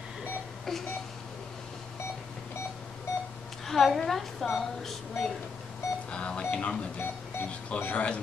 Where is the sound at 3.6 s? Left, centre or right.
Centre.